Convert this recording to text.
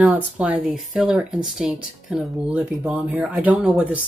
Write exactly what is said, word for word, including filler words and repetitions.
Now let's apply the Filler Instinct kind of lippy balm here. I don't know what this